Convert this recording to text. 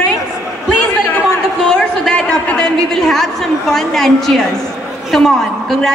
Friends, please welcome on the floor so that after then we will have some fun and cheers. Come on, congratulations.